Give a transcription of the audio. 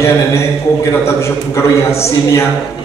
Nene kũngĩra ta Bishop Ngaruiya Senior.